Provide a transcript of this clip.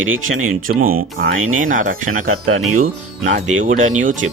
నిరీక్షణ ఉంచుము, ఆయనే నా రక్షణకర్త అనియు నా దేవుడనియు.